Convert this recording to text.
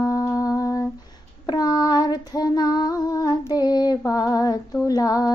प्रार्थना देवा तुला.